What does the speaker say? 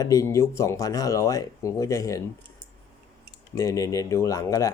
ดินยุค 2500 คุณก็จะเห็น เนี่ยดูหลังก็ได้